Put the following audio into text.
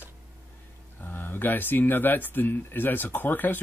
Guys, see now is that a cork house?